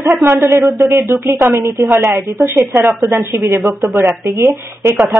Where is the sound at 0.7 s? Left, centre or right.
Right.